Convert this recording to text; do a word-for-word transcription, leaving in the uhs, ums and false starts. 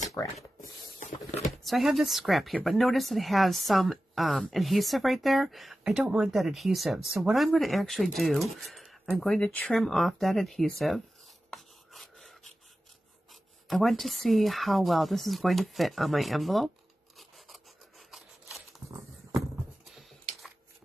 Scrap. So I have this scrap here, but notice it has some um, adhesive right there. I don't want that adhesive. So what I'm going to actually do, I'm going to trim off that adhesive. I want to see how well this is going to fit on my envelope.